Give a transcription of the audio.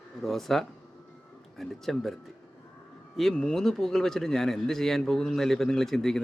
റോസ and ചെമ്പരത്തി. ഈ മൂന്ന് പൂക്കൾ വെച്ചിട്ട് ഞാൻ എന്ത് ചെയ്യാൻ പോകുന്നു എന്നല്ലേ ഇപ്പം നിങ്ങൾ ചിന്തിക്കുന്നത്.